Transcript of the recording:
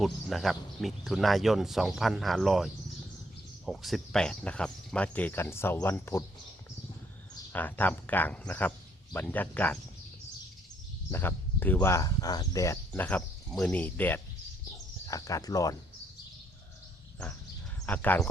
พุธนะครับ มิถุนายน 2568 นะครับ มาเจอกันเสาร์วันพุธ ท่ามกลางนะครับ บรรยากาศนะครับ ถือว่าแดดนะครับ มื้อนี้แดด อากาศร้อน อาการ